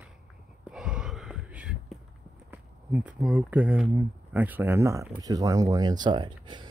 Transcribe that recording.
I'm smoking. Actually, I'm not, which is why I'm going inside.